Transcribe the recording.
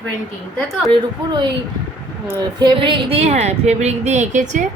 Painting, তাই তো? এর উপর ওই ফেব্রিক দিয়ে, হ্যাঁ, ফেব্রিক দিয়ে এঁকেছে।